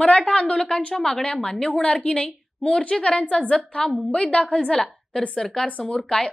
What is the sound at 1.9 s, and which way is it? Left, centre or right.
A woman's voice, left.